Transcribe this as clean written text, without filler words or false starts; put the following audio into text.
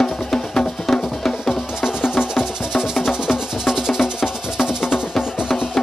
(no speech)